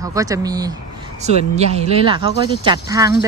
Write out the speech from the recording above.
เขาก็จะมีส่วนใหญ่เลยล่ะ เขาก็จะจัดทางเดิน